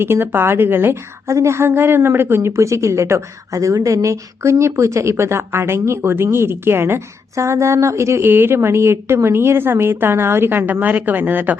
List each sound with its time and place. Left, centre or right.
0.0 s a woman's voice: right
1.3 s a woman's voice: right